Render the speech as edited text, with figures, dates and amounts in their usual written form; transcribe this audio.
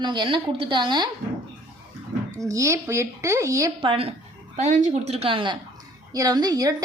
நமக்கு என்ன கொடுத்துட்டாங்க? ஏ 8, ஏ 15 கொடுத்துருக்காங்க. இதில் வந்து இரட்டை.